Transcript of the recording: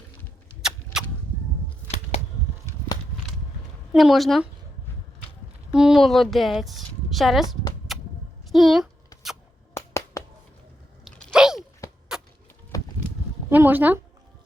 Не можна. Молодець. Ще раз. Сніг. Гей! Не можна.